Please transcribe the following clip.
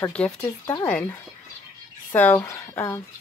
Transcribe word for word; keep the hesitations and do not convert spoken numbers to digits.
Her gift is done. So, um,